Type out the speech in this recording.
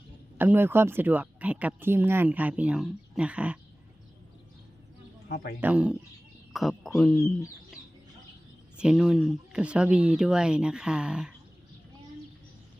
อำนวยความสะดวกให้กับทีมงานค่ะพี่น้องนะคะ เข้าไป ต้องขอบคุณ เสียนุ่นกับซอบีด้วยนะคะ